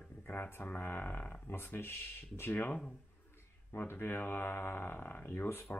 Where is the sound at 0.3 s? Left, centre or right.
Left.